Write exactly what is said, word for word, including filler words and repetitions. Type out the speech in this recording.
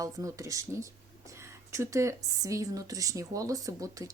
Внутрішній, чути свій внутрішній голос і бути.